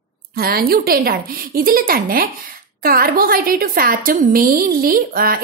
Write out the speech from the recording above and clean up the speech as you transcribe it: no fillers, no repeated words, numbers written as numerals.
Nutrient ആണ്. ഇതിൽ തന്നെ കാർബോഹൈഡ്രേറ്റും ഫാറ്റും മെയിൻലി.